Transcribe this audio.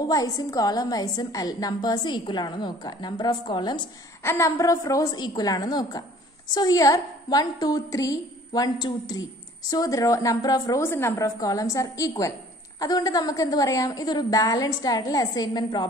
വൈസും column വൈസും numbers equal ആണോ നോക്കുക. Number of columns and number of rows equal ആണോ നോക്കുക. So here 1 2 3 1 2 3. So the number of rows and number of columns are equal. അതുകൊണ്ട് നമുക്ക് എന്ത് പറയാം? ഇതൊരു ബാലൻസ്ഡ് ആയിട്ടുള്ള അസൈൻമെന്റ് പ്രോബ്ലം.